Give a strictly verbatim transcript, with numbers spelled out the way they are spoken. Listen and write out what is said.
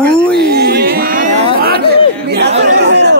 Uy.